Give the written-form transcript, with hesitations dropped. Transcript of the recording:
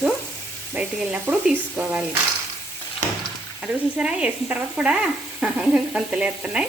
బయటికి వెళ్ళినప్పుడు తీసుకోవాలి. అది చూసారా, వేసిన తర్వాత కూడా గంతులు వేస్తున్నాయి.